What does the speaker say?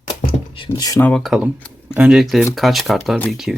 Şimdi şuna bakalım. Öncelikle birkaç kart var. 1, 2,